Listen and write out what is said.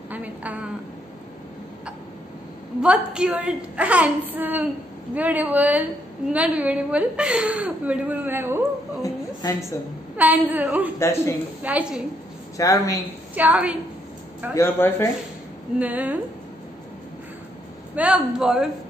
I mean, बहुत cute, handsome, beautiful, not beautiful, beautiful मैं हूँ। Handsome, handsome, dashing, dashing, charming. Charming. Your boyfriend? No. मेरा boy.